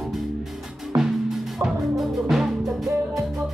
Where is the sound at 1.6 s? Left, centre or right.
Centre.